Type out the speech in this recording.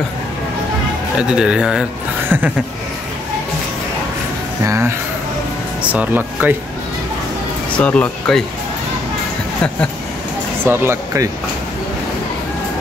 यति धेरै यार। यहाँ सर्लक्कै सर्लक्कै सर्लक्कै।